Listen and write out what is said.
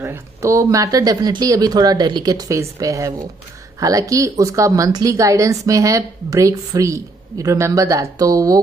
तो matter definitely अभी थोड़ा डेलिकेट फेज पे है वो। हालांकि उसका मंथली गाइडेंस में है break free, you remember that, तो वो।